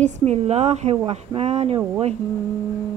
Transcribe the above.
बिस्मिल्लाहिर्रहमानिर्रहीम।